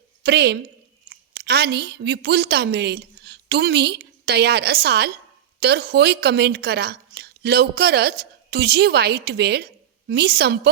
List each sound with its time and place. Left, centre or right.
0.2 s a woman's voice: right